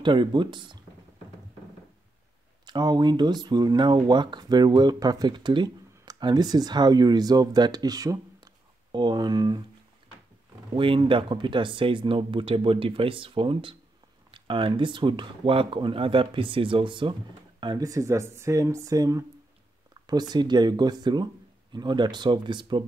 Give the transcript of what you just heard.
Reboots. Our Windows will now work very well, perfectly. And this is how you resolve that issue on when the computer says no bootable device found. And this would work on other PCs also. And this is the same procedure you go through in order to solve this problem.